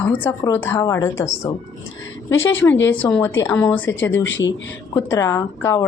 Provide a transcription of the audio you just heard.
राहूचा क्रोध हा वाढत असतो. विशेष म्हणजे सोमवती अमावस्येच्या दिवशी कुत्रा, कावळा.